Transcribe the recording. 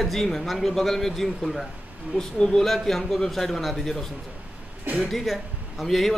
Gym है, मान लो बगल में जिम खुल रहा है, वो बोला कि हमको वेबसाइट बना दीजिए रोशन सर, तो ठीक है, हम यही।